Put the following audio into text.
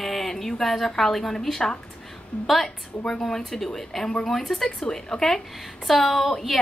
And you guys are probably going to be shocked, but we're going to do it and we're going to stick to it, okay?